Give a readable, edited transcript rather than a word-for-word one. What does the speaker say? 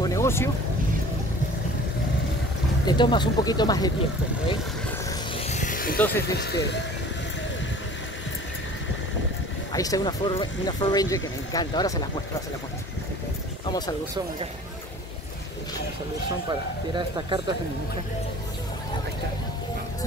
Negocio, te tomas un poquito más de tiempo, ¿eh? Entonces, ahí está una Ford Ranger que me encanta. Ahora se las muestro, ahora se las muestro. Vamos al buzón acá. Vamos al buzón para tirar estas cartas de mi mujer. Ahí está.